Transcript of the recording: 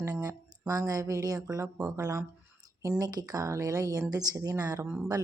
பண்ணுங்கள். வாங்க வீடியோக்குள்ளே போகலாம். இன்றைக்கி காலையில் எந்திரிச்சதே நான் ரொம்ப.